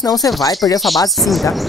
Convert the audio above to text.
Senão você vai perder a sua base sim, tá?